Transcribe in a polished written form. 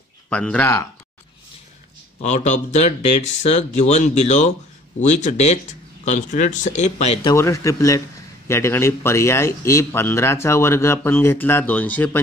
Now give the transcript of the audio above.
15. Out of the dates given below, which date constitutes a Pythagoras triplet? या ठिकाणी पर्याय ए, 15चा वर्ग आपण घेतला, 200.